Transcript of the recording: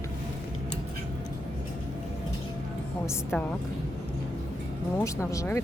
Ось так. Можна вже.